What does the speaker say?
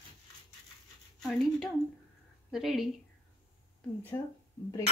आणि done, ready तुमचं.